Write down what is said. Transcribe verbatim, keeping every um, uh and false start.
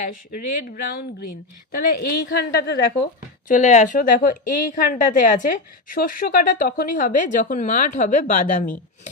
Red, brown, green. তাহলে এইখানটাতে দেখো, চলে আসো, দেখো এইখানটাতে আছে শস্য কাটা তখনই হবে যখন মাঠ হবে বাদামি।